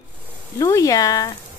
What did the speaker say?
Luya.